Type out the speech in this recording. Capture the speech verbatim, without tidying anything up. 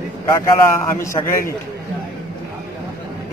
काकाला आम्ही सगळ्यांनी.